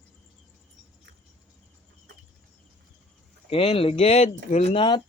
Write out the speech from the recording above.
Ken, ligid, will not.